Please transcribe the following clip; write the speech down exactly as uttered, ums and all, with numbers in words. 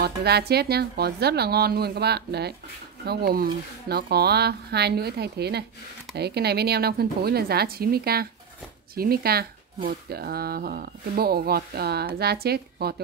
Gọt da chết nhá, có rất là ngon luôn các bạn. Đấy, nó gồm nó có hai lưỡi thay thế này. Đấy, cái này bên em đang phân phối là giá chín mươi k, chín mươi k một uh, cái bộ gọt uh, da chết, gọt.